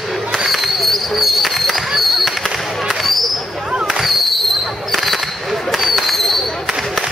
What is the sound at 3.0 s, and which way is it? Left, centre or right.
Basketball bounce, centre.